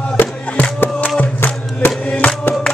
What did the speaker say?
خيو.